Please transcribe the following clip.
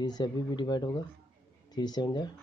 3 से अभी भी डिवाइड होगा, 3 7 जा।